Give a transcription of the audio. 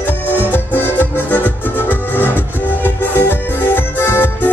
(no speech)